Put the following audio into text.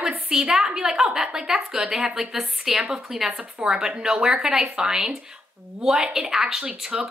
I would see that and be like, oh, that's good. They have like the stamp of clean at Sephora, but nowhere could I find what it actually took.